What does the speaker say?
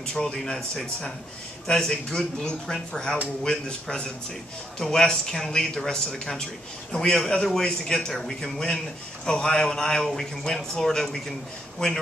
Control the United States Senate. That is a good blueprint for how we'll win this presidency. The West can lead the rest of the country. Now, we have other ways to get there. We can win Ohio and Iowa. We can win Florida. We can win